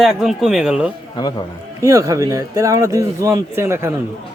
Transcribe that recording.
একদম কমে গেল। আমরা খাবো না। তুইও খাবি না, তাহলে আমরা দুজন জোয়ান চেংড়া খানো।